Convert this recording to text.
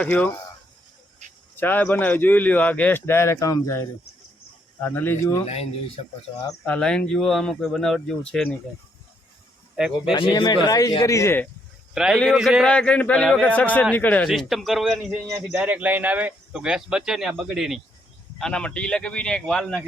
નાખ્યો, ચાય બનાવી, જોઈ લ્યો. આ ગેસ ડાયરેક્ટ આમ જાય રહ્યો. આ નલી જુઓ. લાઈન જોઈ શકો છો આપ. આ લાઈન જુઓ, આમાં કોઈ બનાવટ જેવું છે નહીં કઈ. એક દેશી આની અમે જુગાડ. ટ્રાય જ કરી છે. ટ્રાય કરી પહેલી વખત છે. ટ્રાય કરીને પહેલી વખત success નીકળ્યા છે. સિસ્ટમ કરવાની છે, અહીંયાથી ડાયરેક્ટ લાઈન આવે તો ગેસ બચે ને આ બગડે નહીં. આનામાં ટી લગાવીને એક વાલ નાખી.